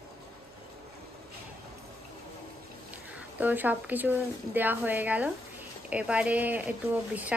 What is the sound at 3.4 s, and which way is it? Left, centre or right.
A woman's voice, centre.